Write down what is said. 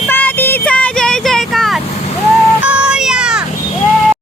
गणपतीचा जय जयकार. मोरया.